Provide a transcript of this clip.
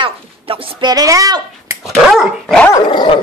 Out. Don't spit it out.